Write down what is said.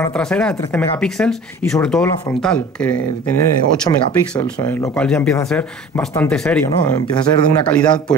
Trasera de 13 megapíxeles y sobre todo la frontal, que tiene 8 megapíxeles, lo cual ya empieza a ser bastante serio, ¿no? Empieza a ser de una calidad pues.